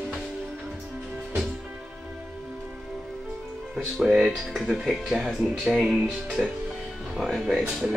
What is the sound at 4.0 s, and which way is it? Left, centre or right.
Speech, centre.